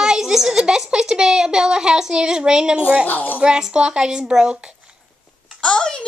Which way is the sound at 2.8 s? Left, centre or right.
Right.